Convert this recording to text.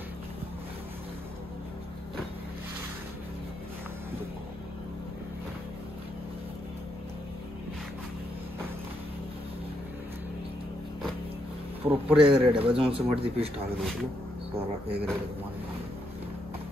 देखो। Proper A grade है भाई, जो से मर्जी पीस ठा के देख लो, सारा ए ग्रेड का माल।